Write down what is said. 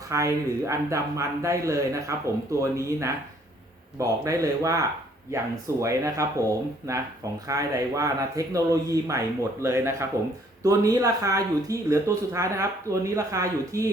ไทยหรืออันดามันได้เลยนะครับผมตัวนี้นะ บอกได้เลยว่าอย่างสวยนะครับผมนะของค่ายไดว่านะเทคโนโลยีใหม่หมดเลยนะครับผมตัวนี้ราคาอยู่ที่เหลือตัวสุดท้ายนะครับ ตัวนี้ราคาอยู่ที่